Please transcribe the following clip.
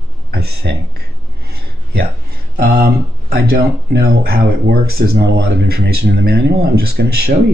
I think. Yeah. I don't know how it works. There's not a lot of information in the manual. I'm just going to show you.